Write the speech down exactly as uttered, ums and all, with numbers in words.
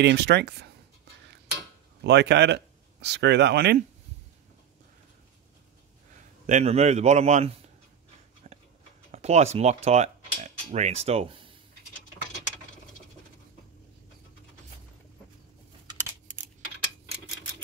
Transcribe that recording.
Medium strength. Locate it, screw that one in. Then remove the bottom one, apply some Loctite, reinstall.